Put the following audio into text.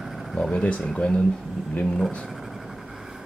Now whether it's inguinal lymph nodes.